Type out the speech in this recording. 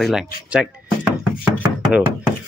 Rileng. Cek. Tuh.